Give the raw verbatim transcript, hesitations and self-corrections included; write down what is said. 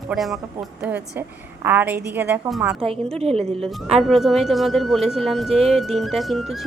পরে আমাকে পরতে হয়েছে। আর এইদিকে দেখো মাথায় কিন্তু ঢেলে দিল। আর প্রথমেই তোমাদের বলেছিলাম যে দিনটা কিন্তু।